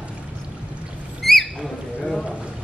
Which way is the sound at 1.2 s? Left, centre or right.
Centre.